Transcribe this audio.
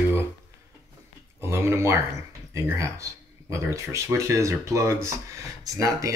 Aluminum wiring in your house, whether it's for switches or plugs, it's not the